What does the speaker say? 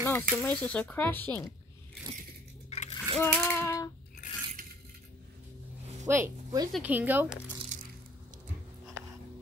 No, some racers are crashing. Ah. Wait, where's the king go?